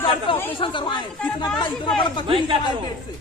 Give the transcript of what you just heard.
Operation करवाए, इतना बड़ा पथरी निकलवाए पेट से।